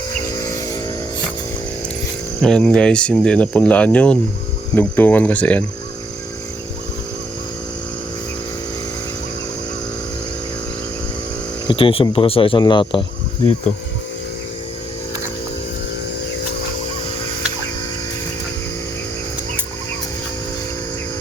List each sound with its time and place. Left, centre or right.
2.4 s speech: centre
11.7 s speech: left